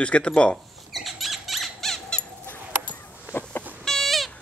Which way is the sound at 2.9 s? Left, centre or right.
Left.